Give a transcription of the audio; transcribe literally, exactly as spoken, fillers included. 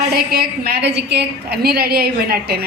Birthday cake, marriage cake అన్నీ ready అయిపోయినట్టేనా.